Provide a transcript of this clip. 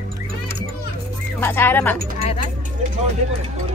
Mă sa ai dah mă.